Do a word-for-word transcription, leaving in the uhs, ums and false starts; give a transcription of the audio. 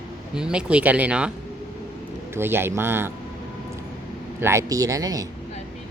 อืมไม่คุยกันเลยเนาะ ตัวใหญ่มาก หลายปีแล้วนะเนี่ย หลายปี